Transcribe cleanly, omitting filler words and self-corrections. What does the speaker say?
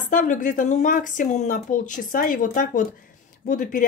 Оставлю где-то, ну, максимум на полчаса. И вот так вот буду.